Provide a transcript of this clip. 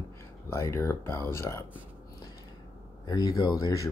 Lighter Baozap. There you go. There's your